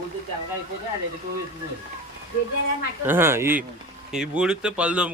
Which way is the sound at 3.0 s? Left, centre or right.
Centre.